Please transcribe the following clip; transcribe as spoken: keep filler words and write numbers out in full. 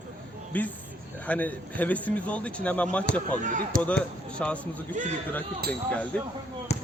Biz hani hevesimiz olduğu için hemen maç yapalım dedik. O da şansımızı güçlü bir rakip denk geldi.